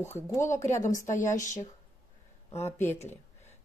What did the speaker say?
Иголок рядом стоящих петли.